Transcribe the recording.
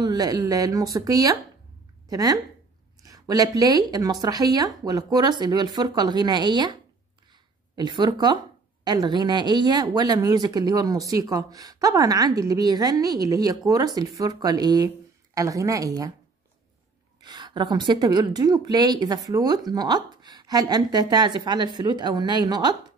الموسيقية، تمام، ولا play المسرحية، ولا كورس اللي هو الفرقة الغنائية، الفرقة الغنائية، ولا music اللي هو الموسيقى؟ طبعا عندي اللي بيغني اللي هي كورس، الفرقة الايه؟ الغنائية. رقم 6 بيقول do you play the flute نقط، هل أنت تعزف على الفلوت أو الناي نقط؟